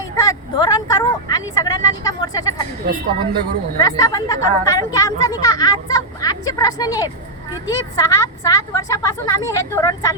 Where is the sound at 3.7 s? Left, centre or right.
Centre.